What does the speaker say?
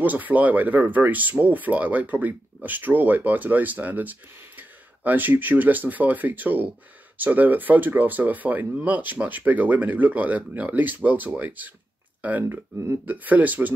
Was a flyweight, a very, very small flyweight, probably a strawweight by today's standards, and she was less than 5 feet tall. So there were photographs of her fighting much, much bigger women who looked like they're, you know, at least welterweights. And Phyllis was